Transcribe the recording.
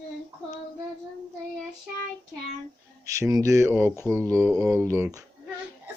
Kollarında yaşarken. Şimdi okullu olduk.